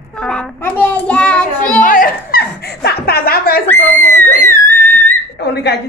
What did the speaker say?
Ah. Olha, tá essa tua blusa. Eu vou ligar de